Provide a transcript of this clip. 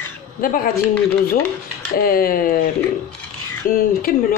دابا غادي ندوزو نكملوا.